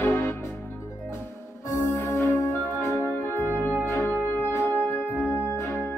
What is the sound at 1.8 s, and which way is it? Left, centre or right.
Music, left.